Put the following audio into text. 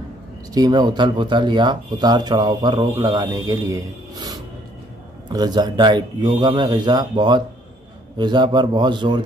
में उथल पुथल या उतार चढ़ाव पर रोक लगाने के लिए है। ग़िज़ा, डाइट। योगा में ग़िज़ा पर बहुत ज़ोर।